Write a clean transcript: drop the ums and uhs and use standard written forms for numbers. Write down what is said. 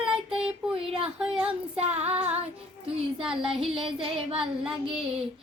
জ্বালাইতে পুইরা হইয়াম চাই, তুই জ্বালাইলে যে ভাল লাগে।